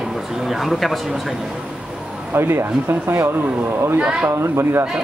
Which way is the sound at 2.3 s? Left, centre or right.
Right.